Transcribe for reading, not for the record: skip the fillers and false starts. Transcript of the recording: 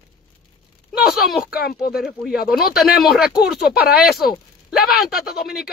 No somos campos de refugiados, no tenemos recursos para eso. Levántate, dominicano.